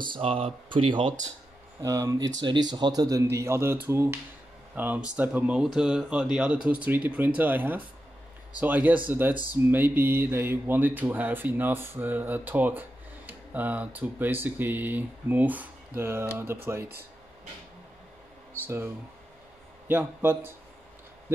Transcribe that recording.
Are pretty hot. It's at least hotter than the other two stepper motor, or the other two 3D printer I have. So I guess that's maybe they wanted to have enough torque to basically move the plate. So yeah, but.